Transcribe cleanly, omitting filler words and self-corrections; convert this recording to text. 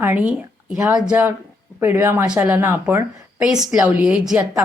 आणि ह्या ज्या पेडव्या माशाला ना आपण पेस्ट लावली आहे, जी आत्ता.